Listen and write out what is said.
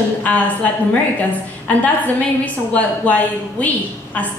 As Latin Americans, and that's the main reason why we, as